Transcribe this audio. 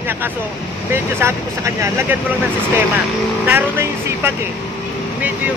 Kaso, medyo sabi ko sa kanya, lagyan mo lang ng sistema. Naroon na yung sipag eh. Medyo yung